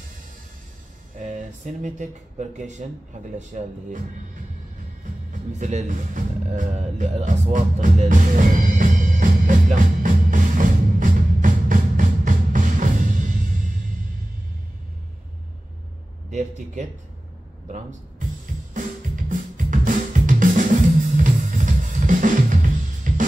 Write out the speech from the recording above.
Cinematic percussion حق الأشياء اللي هي مثل الأصوات الأفلام. Dirty kit drums.